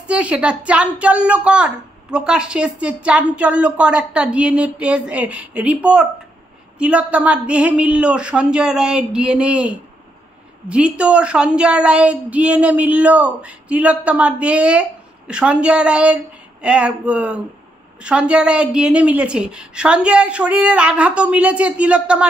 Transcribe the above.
সেটা চাঞ্চল্যকর প্রকাশ্যে এসছে, চাঞ্চল্যকর একটা DNA test report. তিলোত্তমার দেহে মিলল সঞ্জয় রায়ের ডিএনএ। ধৃত সঞ্জয় রায়ের ডিএনএ মিলল তিলোত্তমার দেহে। সঞ্জয় রায়ের ডিএনএ মিলেছে। সঞ্জয়ের শরীরের আঘাতও মিলেছে তিলোত্তমার।